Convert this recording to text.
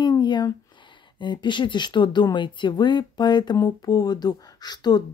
Пишите, что думаете вы по этому поводу, что